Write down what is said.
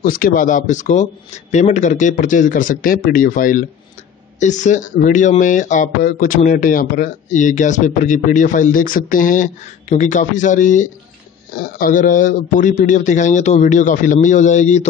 उसके बाद आप इसको पेमेंट करके परचेज कर सकते हैं PDF file. इस वीडियो में आप कुछ मिनट यहाँ पर ये गेस पेपर की PDF file देख सकते हैं, क्योंकि काफ़ी सारी अगर पूरी PDF दिखाएंगे तो वीडियो काफ़ी लंबी हो जाएगी। तो।